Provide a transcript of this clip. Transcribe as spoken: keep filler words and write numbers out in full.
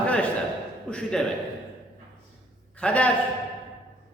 Arkadaşlar, bu şu demek. Kader.